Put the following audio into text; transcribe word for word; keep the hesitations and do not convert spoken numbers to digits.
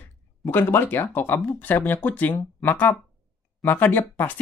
Bukan kebalik ya, kalau kamu saya punya kucing, maka maka dia pasti.